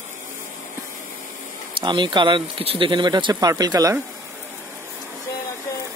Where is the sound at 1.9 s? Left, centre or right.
Right.